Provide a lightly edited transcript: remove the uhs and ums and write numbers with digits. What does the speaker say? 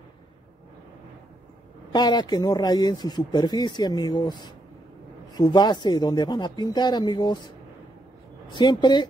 Para que no rayen su superficie, amigos. Su base donde van a pintar, amigos. Siempre.